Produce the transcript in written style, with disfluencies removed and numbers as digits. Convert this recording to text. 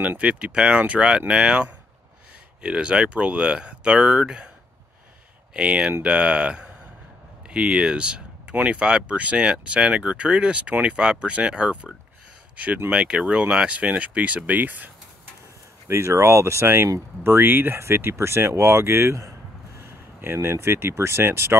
And 50 pounds right now. It is April the 3rd, and he is 25% Santa Gertrudis, 25% Hereford. Should make a real nice finished piece of beef. These are all the same breed, 50% Wagyu, and then 50% Star.